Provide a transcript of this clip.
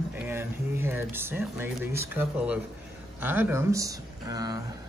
And he had sent me these couple of items.